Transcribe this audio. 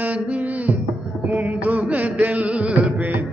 ముందుగా.